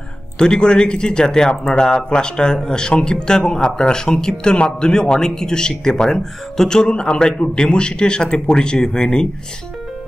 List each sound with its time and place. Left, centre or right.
0.4 s speech: centre